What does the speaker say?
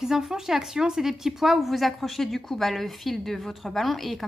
Ils en font chez Action, c'est des petits pois où vous accrochez du coup le fil de votre ballon et comme